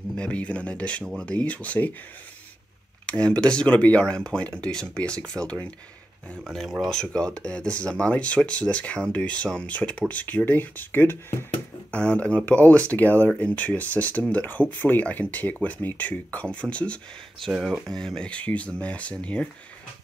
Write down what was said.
Maybe even an additional one of these, we'll see. But this is going to be our endpoint and do some basic filtering. And then we're also got, this is a managed switch, so this can do some switchport security, which is good. And I'm going to put all this together into a system that hopefully I can take with me to conferences. So excuse the mess in here.